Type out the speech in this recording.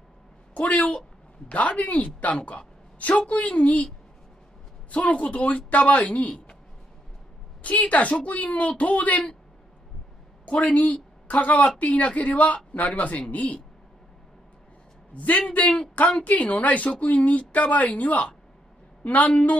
これを誰に言ったのか。職員にそのことを言った場合に、聞いた職員も当然これに関わっていなければなりませんに、全然関係のない職員に言った場合には、何の